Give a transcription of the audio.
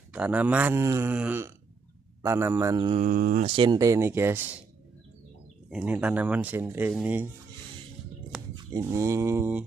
Tanaman sente ini guys. Ini tanaman sente ini.